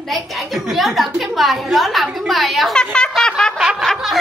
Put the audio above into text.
Để kể cho nhớ đợt cái mày hồi đó làm cái mày không?